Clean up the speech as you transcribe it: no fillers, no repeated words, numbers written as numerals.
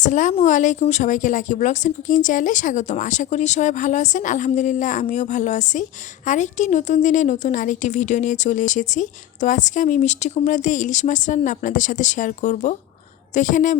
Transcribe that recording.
আসসালামু আলাইকুম সবাইকে lucky blogs and cooking চ্যানেলে স্বাগতম। আশা করি সবাই ভালো আছেন। আলহামদুলিল্লাহ আমিও ভালো আছি। আরেকটি নতুন দিনে নতুন আরেকটি ভিডিও নিয়ে চলে এসেছি। তো আজকে আমি মিষ্টি কুমড়া দিয়ে ইলিশ মাছ রান্না আপনাদের সাথে শেয়ার করব। তো এখানে।